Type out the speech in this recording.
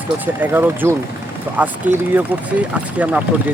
হচ্ছে 11 জুন। তো আজকেই ভিডিও করছি, আজকে আমরা আপলোড দিয়ে।